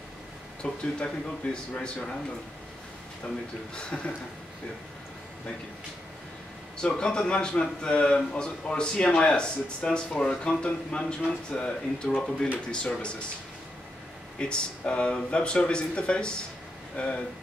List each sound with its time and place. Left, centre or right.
0.6 s a man's voice: centre
3.7 s a man's voice: centre
6.8 s a man's voice: centre
14.4 s a man's voice: left